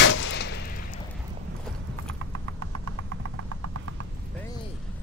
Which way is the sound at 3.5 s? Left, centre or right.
Right.